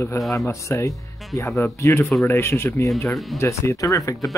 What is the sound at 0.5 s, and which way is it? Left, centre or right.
Speech, left.